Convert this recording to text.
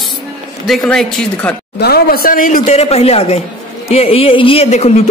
देखना एक चीज दिखा, गांव बसा नहीं लुटेरे पहले आ गए। ये देखो लुटेरे।